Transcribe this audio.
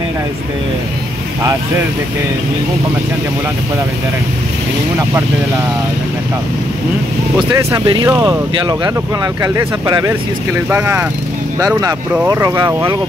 Manera a hacer de que ningún comerciante ambulante pueda vender en ninguna parte del mercado. ¿Ustedes han venido dialogando con la alcaldesa para ver si es que les van a dar una prórroga o algo?